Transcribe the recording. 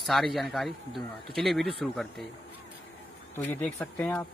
सारी जानकारी दूंगा। तो चलिए वीडियो शुरू करते हैं। तो ये देख सकते हैं आप।